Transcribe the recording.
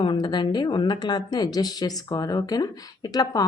ఉండదండి, ఉన్న క్లాత్ని అడ్జస్ట్ చేసుకోవాలి. ఓకేనా? ఇట్లా.